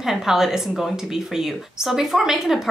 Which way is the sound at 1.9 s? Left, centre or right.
Centre.